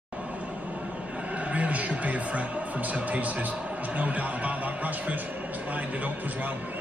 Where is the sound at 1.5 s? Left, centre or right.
Right.